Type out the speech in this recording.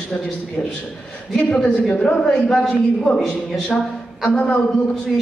41. Dwie protezy biodrowe i bardziej jej w głowie się miesza, a mama od nóg psuje.